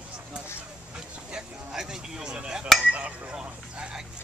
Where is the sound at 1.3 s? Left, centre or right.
Centre.